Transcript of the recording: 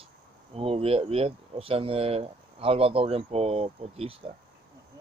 Ved och sen halva dagen på tisdag.